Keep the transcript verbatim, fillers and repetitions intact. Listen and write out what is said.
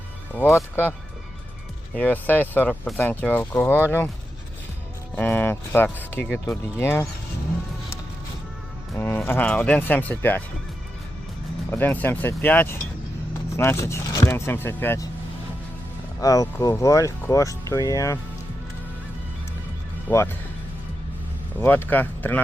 Водка U S A, сорок відсотків алкоголю. Е, так, скільки тут є? М, Ага, один сімдесят п'ять. один сімдесят п'ять. Значить, один сімдесят п'ять алкоголь коштує. Вот. Водка тринадцять.